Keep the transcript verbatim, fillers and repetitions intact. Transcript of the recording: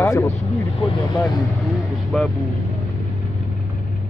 Hali asubuhi ilikuwa ni amani tu, kwa sababu.